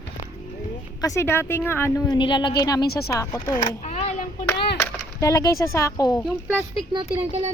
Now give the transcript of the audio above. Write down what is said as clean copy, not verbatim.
Kasi dati nga ano, nilalagay namin sa sako to eh. Ah, alam ko na. Lalagay sa sako. Yung plastic na tinanggalan.